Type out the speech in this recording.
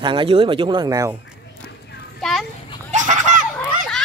Thằng ở dưới mà chú không nói thằng nào. Trời.